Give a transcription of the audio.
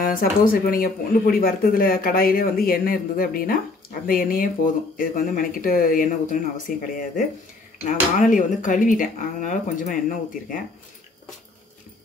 Suppose இப்போ நீங்கள் பூண்டு பொடி வறுத்ததில் கடாயிலே வந்து எண்ணெய் இருந்தது அப்படின்னா அந்த எண்ணெயே போதும். இதுக்கு வந்து மெனக்கிட்டு எண்ணெய் ஊற்றணும்னு அவசியம் கிடையாது. நான் வாணலியை வந்து கழுவிட்டேன், அதனால் கொஞ்சமாக எண்ணெய் ஊற்றிருக்கேன்.